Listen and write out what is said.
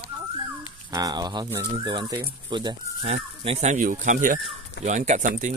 Our house many don't want take, put there. Huh? Next time you come here, you want cut something.